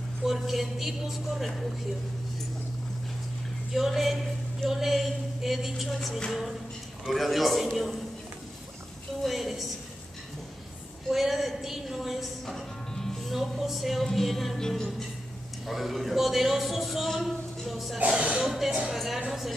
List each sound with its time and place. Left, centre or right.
0.2 s a man's voice: centre
3.7 s a man's voice: centre
7.1 s a man's voice: centre
9.2 s a sound: centre
11.1 s music: centre
13.3 s a man's voice: centre
17.9 s speech: right
18.4 s a man's voice: centre